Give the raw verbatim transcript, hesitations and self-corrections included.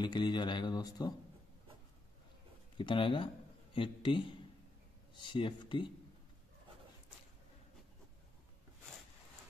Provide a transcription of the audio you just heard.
के लिए जो रहेगा दोस्तों कितना रहेगा, eighty C F T.